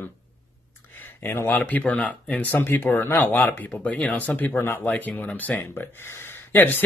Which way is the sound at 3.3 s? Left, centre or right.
Left.